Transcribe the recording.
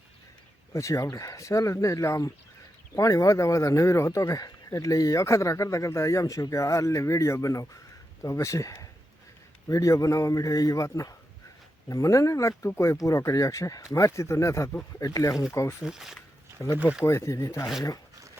પછી આપણે સેલ જ નહીં, એટલે આમ પાણી વાળતા વાળતા નવીરો હતો કે એટલે એ અખતરા કરતાં કરતાં એમ શું કે આ એટલે વિડીયો બનાવ, તો પછી વિડીયો બનાવવા માંડ્યો એ વાતનો. ને મને નહીં લાગતું કોઈ પૂરો કરી શકશે, મારથી તો ન થતું, એટલે હું કહું છું લગભગ કોઈથી નહીં થાય એમ.